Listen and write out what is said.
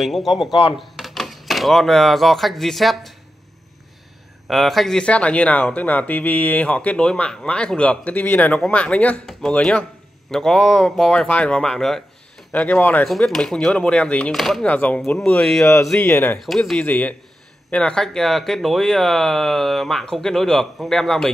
Mình cũng có một con do khách reset. Khách reset là như nào? Tức là tivi họ kết nối mạng mãi không được. Cái tivi này nó có mạng đấy nhá mọi người nhá, nó có bo wifi vào mạng nữa. Cái bo này không biết, mình không nhớ là model gì nhưng vẫn là dòng 40G này này, không biết gì gì ấy. Nên là khách kết nối mạng không kết nối được, không đem ra mình.